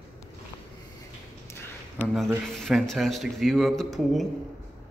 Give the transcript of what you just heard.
Another fantastic view of the pool.